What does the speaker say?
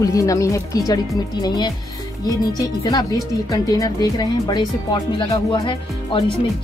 ही नमी है, कीचड़ की मिट्टी नहीं है। ये नीचे इतना बेस्ट ये कंटेनर देख रहे हैं, बड़े से पॉट में लगा हुआ है और इसमें।